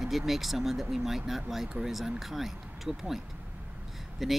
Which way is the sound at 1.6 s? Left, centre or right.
Centre.